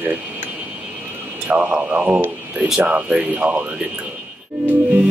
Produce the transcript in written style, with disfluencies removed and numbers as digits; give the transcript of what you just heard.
调好，然后等一下可以好好的练歌。